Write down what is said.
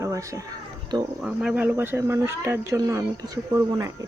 ভালোবাসে। তো আমার ভালোবাসার মানুষটার জন্য আমি কিছু করব না।